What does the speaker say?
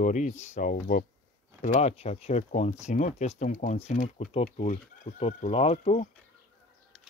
Doriți sau vă place acel conținut, este un conținut cu totul, cu totul altul.